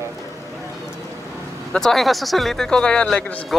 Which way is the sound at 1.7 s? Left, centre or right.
Centre.